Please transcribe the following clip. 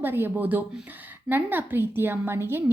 ಬರೆಯಬಹುದು. ನನ್ನ ಪ್ರೀತಿಯ ಅಮ್ಮನಿಗೆ.